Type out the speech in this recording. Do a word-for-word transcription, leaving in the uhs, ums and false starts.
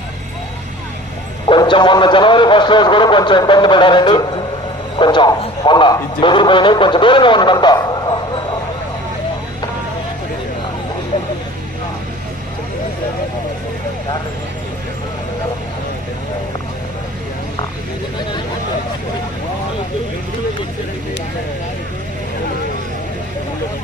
కొంచెం మొన్న జనవరి ఫస్ట్ రోజు కూడా కొంచెం ఇబ్బంది పడ్డారండి. కొంచెం మొన్న బెదిరిపోయినాయి, కొంచెం దూరంగా ఉండండి అంతా.